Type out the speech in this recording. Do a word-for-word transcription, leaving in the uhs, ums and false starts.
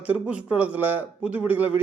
திருப்பூர் சுற்றுவட்டத்தில் புது வீடுகளை வீடியோ.